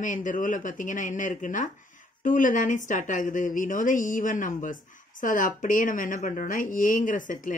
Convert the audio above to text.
இந்த ரோல பார்த்தீங்கன்னா என்ன இருக்குன்னா 2ல தானே ஸ்டார்ட் ஆகுது. We know the even numbers. So அதை அப்படியே நம்ம என்ன பண்ணுறோம்னா ஏங்கிற செட்டில்.